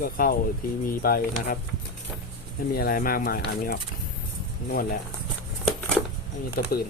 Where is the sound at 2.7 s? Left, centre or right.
Left.